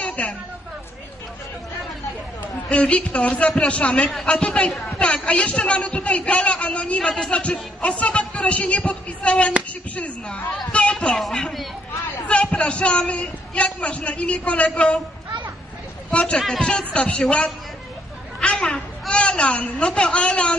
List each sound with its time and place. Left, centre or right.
0.0 s a sound: centre
2.7 s a man's voice: centre
4.1 s a woman's voice: centre
11.1 s a woman's voice: centre
12.3 s a man's voice: centre
16.1 s a man's voice: centre